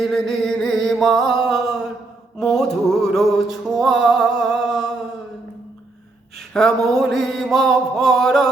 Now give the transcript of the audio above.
নীলিমার মধুর ছোঁয়ায় শ্যামলিমা ভরা।